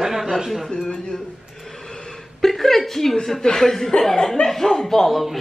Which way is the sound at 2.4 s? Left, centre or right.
Centre.